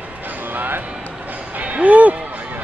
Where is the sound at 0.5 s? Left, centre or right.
Right.